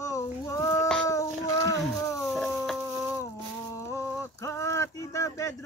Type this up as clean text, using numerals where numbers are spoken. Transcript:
Caught in the bedroom.